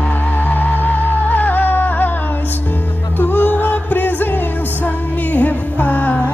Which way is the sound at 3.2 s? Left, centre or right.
Left.